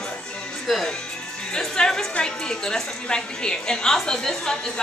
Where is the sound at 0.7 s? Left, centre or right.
Centre.